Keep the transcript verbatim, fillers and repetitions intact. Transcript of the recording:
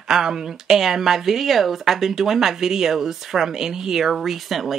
Um, and my videos, I've been doing my videos from in here recently.